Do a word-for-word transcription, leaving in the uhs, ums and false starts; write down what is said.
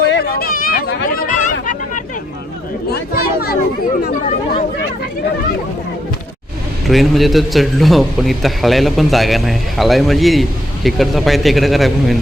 ट्रेनमध्ये तर चढलो, पण इथं हलायला पण जागा नाही. हलाय म्हणजे इकडचा पाय तिकडे करायला पण.